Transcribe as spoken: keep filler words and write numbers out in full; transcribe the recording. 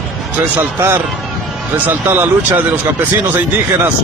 Resaltar, resaltar la lucha de los campesinos e indígenas.